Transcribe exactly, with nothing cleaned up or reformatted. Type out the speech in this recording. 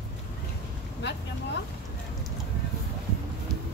Mat ganeoc'h?